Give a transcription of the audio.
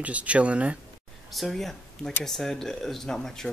Just chilling, eh? So yeah, like I said, there's not much really.